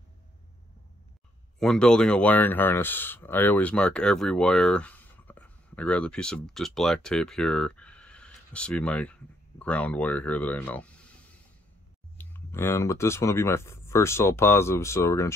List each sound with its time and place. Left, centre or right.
1.6 s speech: centre
12.2 s speech: centre